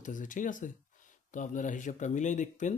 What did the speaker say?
ঠিক আছে। তো আপনারা হিসাবটা মিলেই দেখবেন।